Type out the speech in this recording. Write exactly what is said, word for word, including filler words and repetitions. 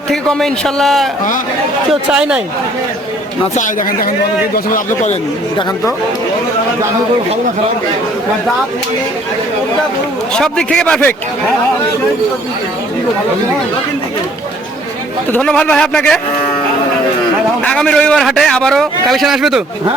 থেকে কমে ইনশাল্লাহ হ্যাঁ। কেউ চাই নাই। না চাই, দেখেন দেখেন দশ হাজার আপনি করেন, দেখেন তো জানি গরু ভালো না খারাপ না দাঁত। সব দিক থেকে পারফেক্ট। তো ধন্যবাদ ভাই আপনাকে। আগামী রবিবার হাটে আবারও কালেকশন আসবে তো? হ্যাঁ।